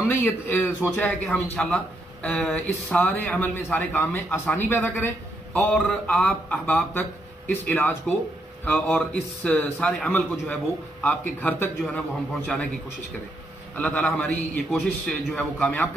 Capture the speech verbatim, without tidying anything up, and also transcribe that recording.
हमने ये सोचा है कि हम इंशाअल्लाह इस सारे अमल में, सारे काम में आसानी पैदा करें और आप अहबाब तक इस इलाज को और इस सारे अमल को जो है वो आपके घर तक जो है ना वो हम पहुंचाने की कोशिश करें। अल्लाह ताला हमारी ये कोशिश जो है वो कामयाब।